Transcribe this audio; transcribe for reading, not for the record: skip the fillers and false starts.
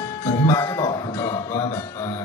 เหมือนพี่มาร์คจะบอกทำตลอดว่าแบบว่า